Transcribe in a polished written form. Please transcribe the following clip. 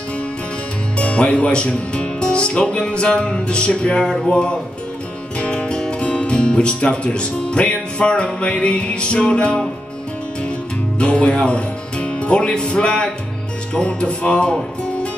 Whitewashing slogans on the shipyard wall. Witch doctors praying for a mighty showdown. No way our holy flag is going to fall.